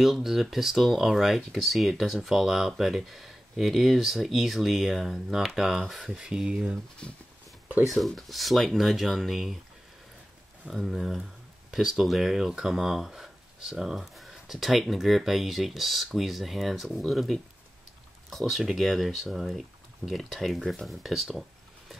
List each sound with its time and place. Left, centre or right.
0.0 s speech: centre
7.9 s speech: centre
10.7 s speech: centre